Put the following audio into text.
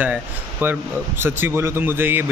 है। पर सच्ची बोलूँ तो मुझे ये।